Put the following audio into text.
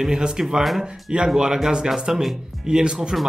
Husqvarna e agora a GasGas também. E eles confirmaram.